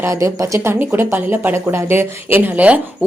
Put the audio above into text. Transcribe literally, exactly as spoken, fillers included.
வராது, பச்சை தண்ணி கூட பல்லுல படக்கூடாது, என்னால்.